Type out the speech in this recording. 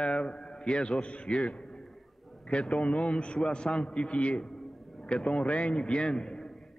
Qui es aux cieux, que ton nom soit sanctifié, que ton règne vienne.